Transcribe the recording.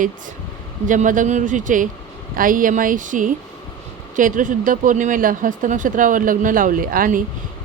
जमदग्नी ऋषीचे आई यमाईशी चैत्रशुद्ध पौर्णिमेला हस्त नक्षत्रावर लग्न लावले आणि.